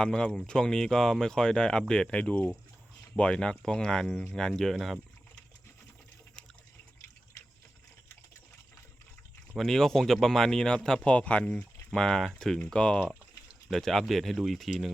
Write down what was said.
นะครับผมช่วงนี้ก็ไม่ค่อยได้อัปเดตให้ดู บ่อยนักเพราะงานเยอะนะครับ วันนี้ก็คงจะประมาณนี้นะครับ ถ้าพ่อพันธุ์มาถึงก็ เดี๋ยวจะอัปเดตให้ดูอีกทีหนึ่ง